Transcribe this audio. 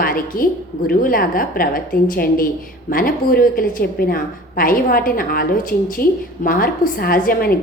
వారికి గురువులాగా ప్రవర్తించండి. మన పూర్వీకులు చెప్పిన పై వాటిని ఆలోచించి మార్పు సహజమని.